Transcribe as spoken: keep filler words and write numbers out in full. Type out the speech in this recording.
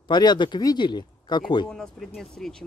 Порядок видели? Какой? Это у нас предмет встречи.